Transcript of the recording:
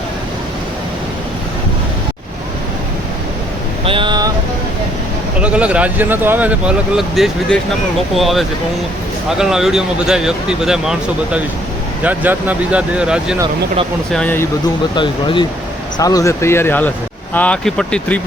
અહીંયા અલગ અલગ રાજ્યના તો આવે છે, પણ અલગ અલગ દેશ વિદેશના પણ લોકો આવે છે. પણ હું આગળના વિડીયોમાં બધા વ્યક્તિ, બધા માણસો બતાવીશ. જાત જાતના બીજા રાજ્યના રમકડા પણ છે અહીંયા, એ બધું હું બતાવીશ. પણ હજી ચાલુ છે, તૈયારી હાલે છે. આ આખી પટ્ટી.